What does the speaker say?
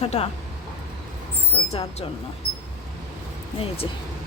তো যার জন্য এই যে।